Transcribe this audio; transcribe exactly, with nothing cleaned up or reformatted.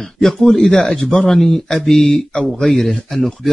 يقول: إذا أجبرني أبي أو غيره أن أخبره.